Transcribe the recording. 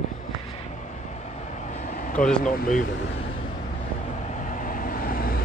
God is not moving.